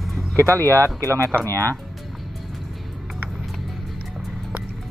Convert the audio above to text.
Kita lihat kilometernya.